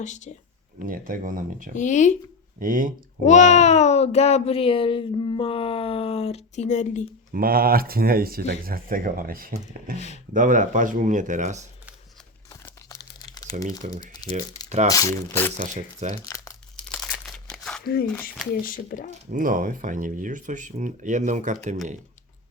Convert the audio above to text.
Nie, tego nam nie trzeba. I? I? Wow, Gabriel Martinelli. Martinelli się tak zategowałeś. Dobra, patrz u mnie teraz. Co mi tu się trafi w tej saszetce. No już pierwszy brak. No i fajnie, widzisz, już coś, jedną kartę mniej.